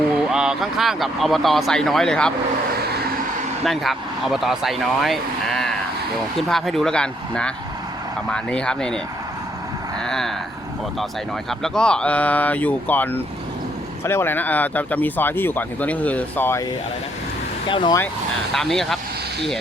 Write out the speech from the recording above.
ข้างๆกับอบตไซน้อยเลยครับ นั่นครับอบตไซน้อย เดี๋ยวผมขึ้นภาพให้ดูแล้วกันนะ ประมาณนี้ครับนี่ อบตไซน้อยครับ แล้วก็ อยู่ก่อน เขาเรียกว่าอะไรนะจะมีซอยที่อยู่ก่อนถึงตัวนี้คือซอยอะไรนะแก้วน้อยตามนี้ครับที่เห็น